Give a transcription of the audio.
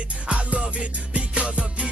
I love it because of.